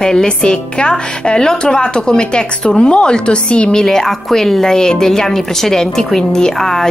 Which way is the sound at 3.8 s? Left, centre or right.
Centre.